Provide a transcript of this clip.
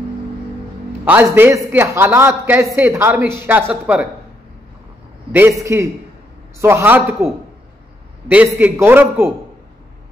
आज देश के हालात कैसे धार्मिक सियासत पर देश की सौहार्द को, देश के गौरव को।